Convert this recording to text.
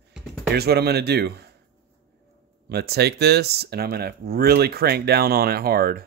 Here's what I'm gonna do. I'm gonna take this and I'm gonna really crank down on it hard.